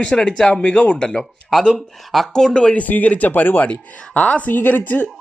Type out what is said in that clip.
അടിച്ച ആ മികവുണ്ടല്ലോ, അതും അക്കൗണ്ട് വഴി സ്വീകരിച്ച പരിപാടി, ആ സ്വീകരിച്ച്.